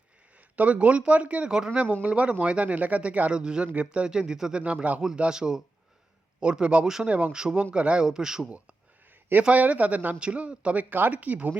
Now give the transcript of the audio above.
তবে গোলপার্কের ঘটনায় মঙ্গলবার ময়দান এলাকা থেকে আরও দুজন গ্রেপ্তার হয়েছেন। ধৃতদের নাম রাহুল দাস ও ওরফে বাবুসোনা এবং শুভঙ্কর রায় ওরফে শুভ। এফআইআরে তাদের নাম ছিল। তবে কার কি ভূমিকা?